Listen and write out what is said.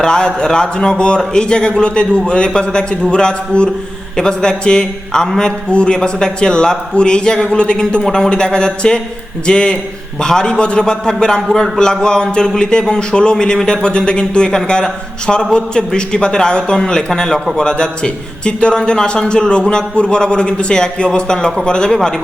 রাজনগর এই জায়গাগুলোতে, এপাশে থাকছে দুবরাজপুর, এপাশে থাকছে আহমেদপুর, এপাশে থাকছে লাভপুর, এই জায়গাগুলোতে কিন্তু মোটামুটি দেখা যাচ্ছে যে ভারী বজ্রপাত থাকবে রামপুরহাট লাগোয়া অঞ্চলগুলিতে এবং 16 মিলিমিটার পর্যন্ত কিন্তু এখানকার সর্বোচ্চ বৃষ্টিপাতের আয়তন এখানে লক্ষ্য করা যাচ্ছে। চিত্তরঞ্জন, আসানসোল, রঘুনাথপুর বরাবরও কিন্তু সেই একই অবস্থান লক্ষ্য করা যাবে, ভারী।